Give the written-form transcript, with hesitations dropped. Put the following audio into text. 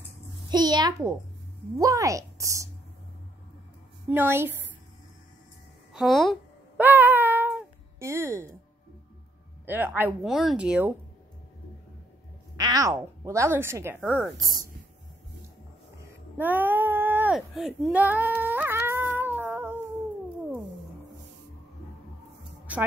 Hey, Apple. What? Knife. Huh? Ah! Ew. I warned you. Ow. Well, that looks like it hurts. No! No! Try.